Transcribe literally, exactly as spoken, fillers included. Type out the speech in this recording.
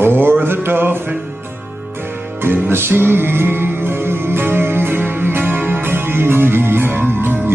Or the dolphin in the sea.